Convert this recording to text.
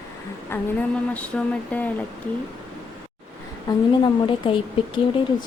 അങ്ങനെ നമ്മൾ മഷ്റൂം ഇട്ട് ഇളക്കി. അങ്ങനെ നമ്മുടെ കൈപ്പയ്ക്കയുടെ രുചി.